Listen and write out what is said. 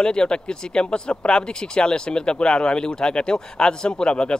College, एउटा कृषि campus र प्राविधिक शिक्षालय समेतका कुराहरू हामीले उठाएका थियौँ। आजसम्म पुरा भएका।